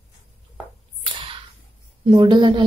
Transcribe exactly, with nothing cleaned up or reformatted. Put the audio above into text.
Nodal.